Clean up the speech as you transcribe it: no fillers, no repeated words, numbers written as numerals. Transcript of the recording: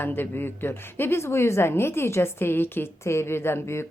De büyüktür. Ve biz bu yüzden ne diyeceğiz T2 T1'den büyük?